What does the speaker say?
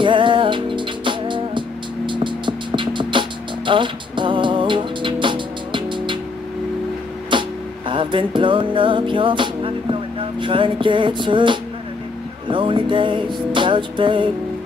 Yeah. Oh, oh. I've been blowing up your phone, trying to get to you. Lonely days without you, babe.